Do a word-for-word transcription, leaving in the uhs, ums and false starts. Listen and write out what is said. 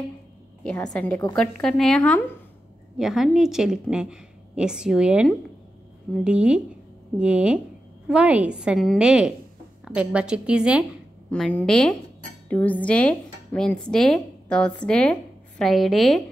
यहाँ संडे को कट करना है, हम यहाँ नीचे लिखना है S U N D A Y Sunday. अब एक बार चेक कीजिए, Monday, Tuesday, Wednesday, Thursday, Friday.